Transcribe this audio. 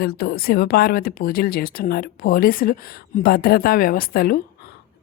శివపార్వతి పూజలు చేస్తున్నారు. పోలీసులు భద్రతా వ్యవస్థలు.